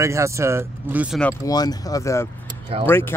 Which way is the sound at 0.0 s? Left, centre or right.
Centre.